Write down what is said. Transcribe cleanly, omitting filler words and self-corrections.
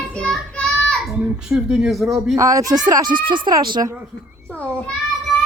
On im krzywdy nie zrobi. Ale przestraszyć, przestraszę. Co?